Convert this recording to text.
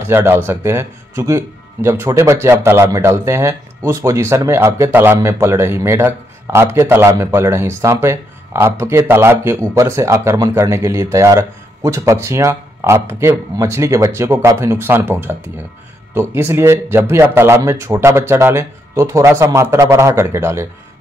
हज़ार डाल सकते हैं। क्योंकि जब छोटे बच्चे आप तालाब में डालते हैं उस पोजीशन में आपके तालाब में पल रही मेढक, आपके तालाब में पल रही सांपें, आपके तालाब के ऊपर से आक्रमण करने के लिए तैयार कुछ पक्षियां आपके मछली के बच्चे को काफ़ी नुकसान पहुंचाती है। तो इसलिए जब भी आप तालाब में छोटा बच्चा डालें तो थोड़ा सा मात्रा बढ़ा करके डालें।